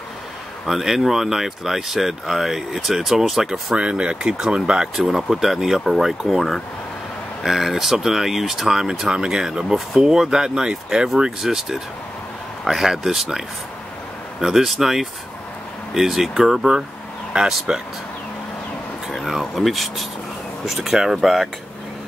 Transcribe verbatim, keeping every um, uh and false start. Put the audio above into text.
An Enron knife that I said I it's a, it's almost like a friend that I keep coming back to, and I'll put that in the upper right corner. And it's something I use time and time again. But before that knife ever existed, I had this knife. Now this knife is a Gerber Aspect. Okay, now let me just push the camera back.